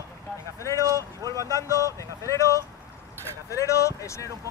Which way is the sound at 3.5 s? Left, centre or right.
Left.